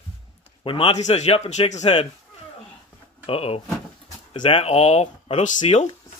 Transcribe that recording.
When Monty says yup and shakes his head. Uh-oh. Is that all? Are those sealed?